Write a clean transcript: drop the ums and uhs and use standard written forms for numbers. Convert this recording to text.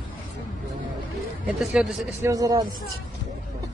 Это слезы, слезы радости.